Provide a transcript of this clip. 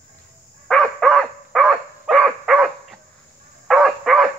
(no speech)